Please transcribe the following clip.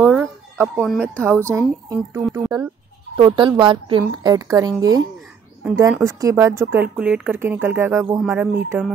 और अपॉन में 1000 into total warp crimp add करेंगे। Then उसके बाद जो कैलकुलेट करके निकल के आएगा वो हमारा मीटर में।